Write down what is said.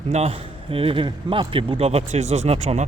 Na mapie budowa, co jest zaznaczona.